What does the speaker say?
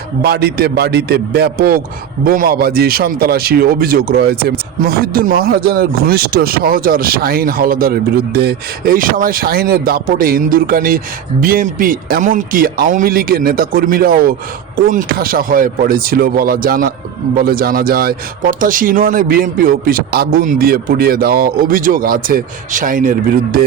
বাড়িতে বাড়িতে ব্যাপক বোমাবাজি, সন্ত্রাসী অভিযোগ রয়েছে মহিউদ্দিন মহাজনের ঘনিষ্ঠ সহচর শাহিন হাওলাদারের বিরুদ্ধে। এই সময় শাহিনের দাপটে ইন্দুরকানী বিএনপি এমনকি আওয়ামী লীগের নেতাকর্মীরাও কোণঠাসা হয়ে পড়েছিল বলে জানা যায়। পত্রাশী ইউনিয়নের বিএনপি অফিস আগুন দিয়ে পুড়িয়ে দেওয়া অভিযোগ আছে শাহিনের বিরুদ্ধে।